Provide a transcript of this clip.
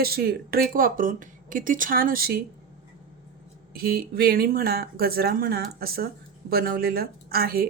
अशी ट्रिक वापरून किती छान अशी ही वेणी म्हणा, गजरा म्हणा असं बनवलेलं आहे.